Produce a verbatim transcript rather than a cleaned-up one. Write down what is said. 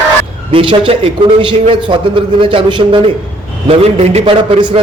देशाच्या एकोणऐंशीव्या स्वातंत्र्य दिनाच्या अनुषंगाने नवीन भेंडीपाडा परिसरात.